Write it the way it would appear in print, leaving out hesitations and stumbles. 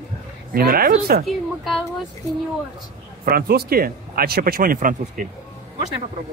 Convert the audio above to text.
Не нравятся? Французские макарошки не очень. Французские? А че, почему не французские? Можно я попробую?